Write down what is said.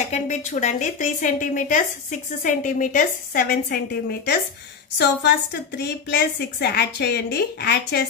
Second bit చూడండి, 3 centimeters, 6 centimeters, 7 centimeters. So first 3 plus 6 add చేయండి. Add చేస్తే